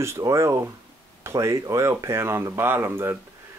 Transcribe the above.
Oil plate, oil pan on the bottom that